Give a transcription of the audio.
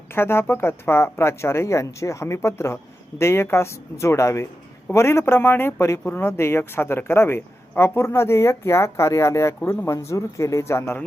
मुख्याध्यापक अथवा प्राचार्य यांचे हमीपत्र देयकास जोडावे. वरील प्रमाणे परिपूर्ण देयक सादर करावे. अपूर्ण देयक या कार्यालयाकडून मंजूर केले जाणार.